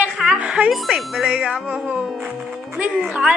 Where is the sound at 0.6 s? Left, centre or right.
Centre.